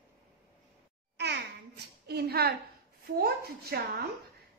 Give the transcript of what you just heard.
And in her fourth jump,